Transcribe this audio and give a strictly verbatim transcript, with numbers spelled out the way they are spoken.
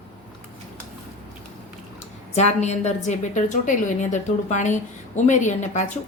જારની અંદર જે બેટર ચોટેલું એની અંદર થોડું પાણી ઉમેરી અને પાછું.